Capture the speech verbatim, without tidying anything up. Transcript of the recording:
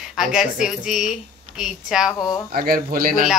अगर शिव जी की इच्छा हो, अगर भोलेनाथ।